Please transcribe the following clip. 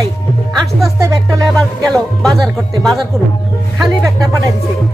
আস্তে আস্তে ব্যাগটা লয়ে আবার গেল বাজার করতে, বাজার করুন, খালি ব্যাগটা পাঠাই দিছে।